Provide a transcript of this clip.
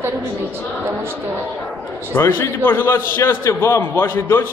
Любить, потому что... Разрешите пожелать счастья вам, вашей дочери.